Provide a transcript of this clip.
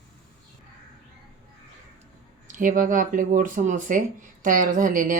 हे बघा, आपले गोड समोसे तयार झालेले.